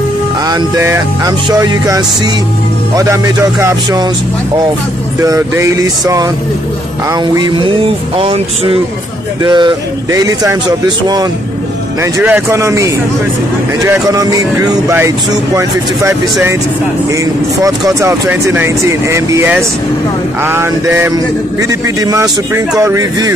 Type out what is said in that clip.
And I'm sure you can see other major captions of the Daily Sun. And we move on to the Daily Times of this one. Nigeria economy. Nigeria economy grew by 2.55% in fourth quarter of 2019, NBS. And PDP demands Supreme Court review.